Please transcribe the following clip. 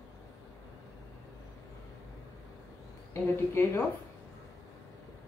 In the decade of